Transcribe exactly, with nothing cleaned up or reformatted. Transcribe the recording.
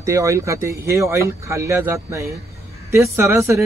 ते ऑइल खाते, हे ऑइल खाल्ल्या जात नाही. ते सरासरी.